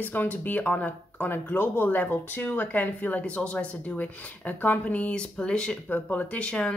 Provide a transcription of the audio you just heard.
It's going to be on a global level too. I kind of feel like this also has to do with companies, politicians.